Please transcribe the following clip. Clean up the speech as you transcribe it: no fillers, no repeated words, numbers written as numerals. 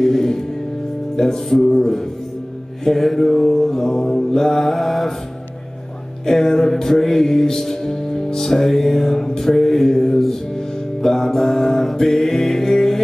That's for a handle on life and a priest saying prayers by my bed.